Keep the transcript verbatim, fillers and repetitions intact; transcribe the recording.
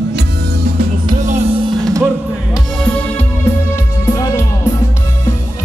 De los temas del corte. Chicano.